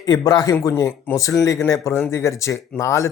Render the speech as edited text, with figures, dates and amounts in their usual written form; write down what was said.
ഇബ്രാഹിം കുഞ്ഞ് മുസ്ലിം ലീഗിനെ പ്രതിനിധീകരിച്ച് 4.